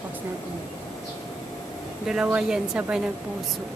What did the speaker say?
Natin. Dalawa yan, sabay ng puso.